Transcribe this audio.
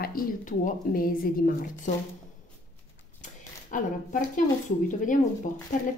Il tuo mese di marzo. Allora, partiamo subito, vediamo un po'. Per le